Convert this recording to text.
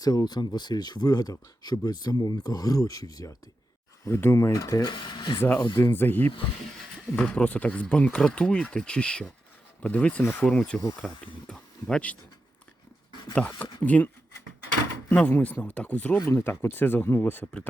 Це Олександр Васильович вигадав, щоб з замовника гроші взяти. Ви думаєте, за один загиб ви просто так збанкрутуєте чи що? Подивіться на форму цього крапельника. Бачите? Так, він навмисно отак от зроблений. Так, оце загнулося при.